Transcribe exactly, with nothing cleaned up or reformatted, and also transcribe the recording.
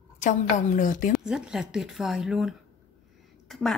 Trong vòng nửa tiếng, rất là tuyệt vời luôn. Các bạn.